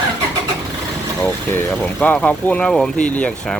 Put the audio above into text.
โอเคครับผมก็ขอบคุณครับผมที่เรียกใช้